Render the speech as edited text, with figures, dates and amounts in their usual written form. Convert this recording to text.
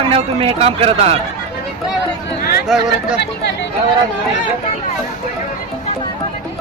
सांगण्यावर तुम्ही हे काम करत आहात? ड्रायव्हर.